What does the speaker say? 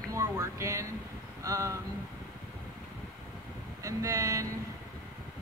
More work in. And then